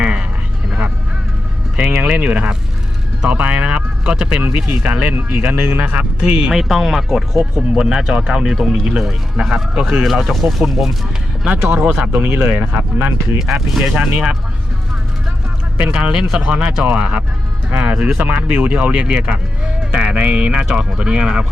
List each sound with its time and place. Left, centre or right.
0.0 s a sound: centre
1.7 s speech: centre
6.3 s speech: centre
6.6 s speech: centre
7.7 s speech: centre
11.4 s speech: right
13.9 s speech: right
15.8 s speech: centre